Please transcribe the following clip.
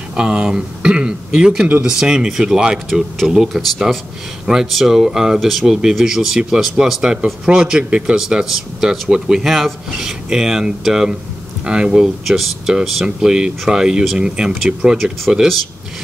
You can do the same if you'd like to look at stuff, right? So this will be Visual C++ type of project because that's what we have. And I will just simply try using empty project for this.